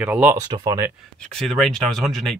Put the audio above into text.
Got a lot of stuff on it. As you can see, the range now is 108.